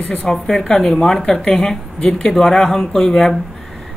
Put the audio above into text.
software का निर्माण करते हैं जिनके द्वारा हम कोई वेब